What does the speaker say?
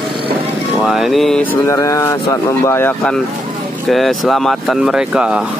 Wah, ini sebenarnya sangat membahayakan keselamatan mereka.